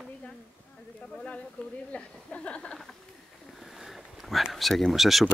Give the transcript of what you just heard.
Bueno, seguimos, es súper.